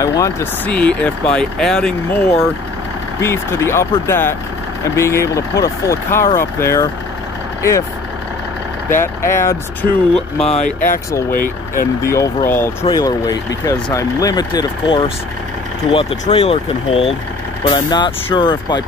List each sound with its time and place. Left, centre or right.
0.0 s speech: centre
3.2 s speech: centre
8.9 s speech: centre
10.5 s speech: left
11.7 s speech: centre